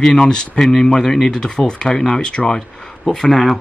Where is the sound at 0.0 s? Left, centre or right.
Centre.